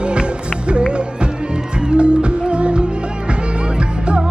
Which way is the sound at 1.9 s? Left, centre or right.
Right.